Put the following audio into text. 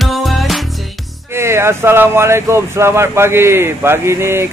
Okey, assalamualaikum, selamat pagi. Pagi ni.